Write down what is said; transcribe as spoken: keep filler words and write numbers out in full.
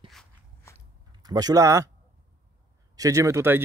Basiula! Siedzimy tutaj.